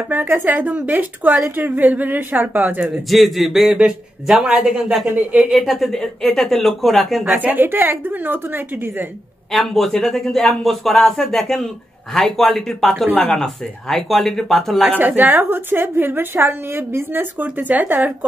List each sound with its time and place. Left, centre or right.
0.1 s a woman's voice: right
3.1 s speech: centre
5.1 s a woman's voice: right
5.5 s speech: centre
7.3 s a woman's voice: right
9.5 s speech: centre
14.9 s a woman's voice: right